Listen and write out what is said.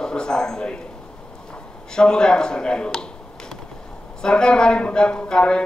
प्रसारण गरिने। समुदायमा सरकारी वकिल। सरकारबारे मुद्दाको कारवाही।